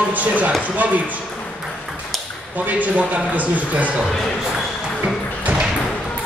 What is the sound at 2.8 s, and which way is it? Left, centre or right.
Speech, right.